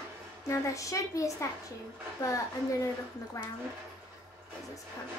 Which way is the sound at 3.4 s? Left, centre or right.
Left.